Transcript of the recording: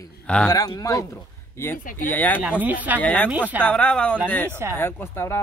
Ah. Gran maestro. Y allá en Costa Brava, donde allá en Costa Brava.